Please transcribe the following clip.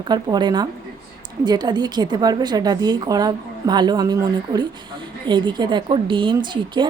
দরকার পড়ে না, যেটা দিয়ে খেতে পারবে সেটা দিয়েই করা ভালো আমি মনে করি। এইদিকে দেখো ডিম, চিকেন।